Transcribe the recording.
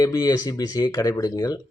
ABACBCயை கடைபிடிங்கள்.